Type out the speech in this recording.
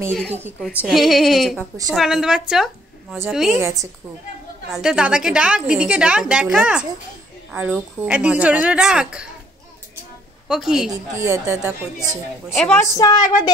এদিকে কি করছে, খুব আনন্দ পাচ্ছ? মজা পেয়ে গেছে খুব। তো দাদাকে ডাক, দিদিকে ডাক, দেখা। আর ও খুব দিদি ছোট ছোট ডাক। ও কি দিদি আর দাদা করছে। এ বর্ষা একবার।